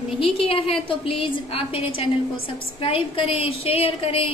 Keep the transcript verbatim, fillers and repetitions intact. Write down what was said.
नहीं किया है तो प्लीज़ आप मेरे चैनल को सब्सक्राइब करें, शेयर करें।